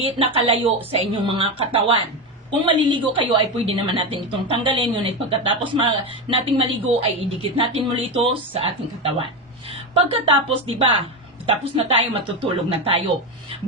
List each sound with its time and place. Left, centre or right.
0.0 s a woman's voice: right